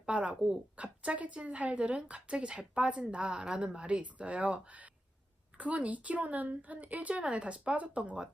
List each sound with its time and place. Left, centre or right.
0.0 s a woman's voice: right